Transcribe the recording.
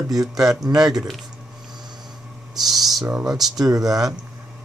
That negative. So let's do that.